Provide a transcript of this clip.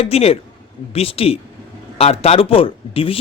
একদিনের বৃষ্টি আর তার উপর ডিভিশন।